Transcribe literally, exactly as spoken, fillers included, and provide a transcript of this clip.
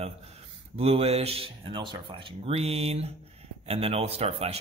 Bluish, and they'll start flashing green, and then it'll start flashing.